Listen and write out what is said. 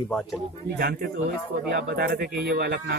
बात चली। नहीं जानते तो हो इसको, अभी आप बता रहे थे कि ये वो अलखनाथ।